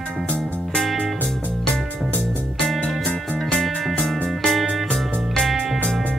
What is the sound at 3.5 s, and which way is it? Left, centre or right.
Music, centre.